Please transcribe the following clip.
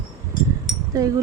তো এগুলো।